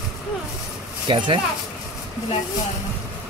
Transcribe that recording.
कैसे? Black car में।